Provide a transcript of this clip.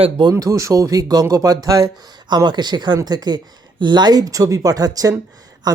এক বন্ধু সৌভিক গঙ্গোপাধ্যায় আমাকে সেখান থেকে লাইভ ছবি পাঠাচ্ছেন।